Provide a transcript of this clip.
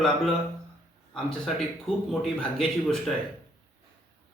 लाभलं, आमच्यासाठी खूप मोठी भाग्याची गोष्ट आहे.